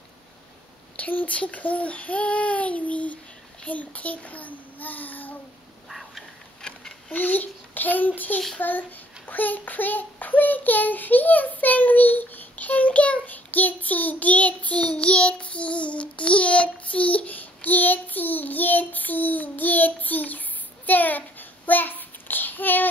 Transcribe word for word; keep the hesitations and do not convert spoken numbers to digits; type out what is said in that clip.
Can tickle high, we can tickle low. Louder. We can tickle quick, quick, quick and fast, and we can go getty, getty, getty, getty, getty, getty, getty, stamp, West County.